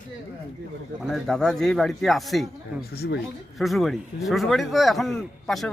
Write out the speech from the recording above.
মানে দাদা যেই বাড়িতে আসে, শ্বশুরবাড়ি তো এখন পাশে।